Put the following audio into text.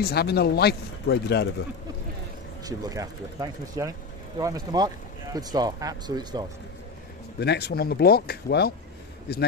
Having a life braided out of her. She'll look after her. Thanks, Miss Jenny. You all right, Mr. Mark? Good star, absolute star. The next one on the block, well, his name.